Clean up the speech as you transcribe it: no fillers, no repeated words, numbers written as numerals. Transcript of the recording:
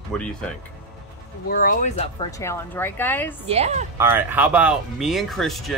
What do you think? We're always up for a challenge, right guys? Yeah. All right, how about me and Christian?